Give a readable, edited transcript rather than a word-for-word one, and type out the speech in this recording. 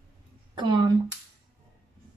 Come on.